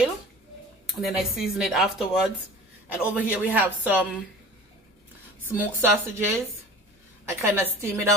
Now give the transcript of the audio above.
And then I season it afterwards. And over here we have some smoked sausages. I kind of steam it out.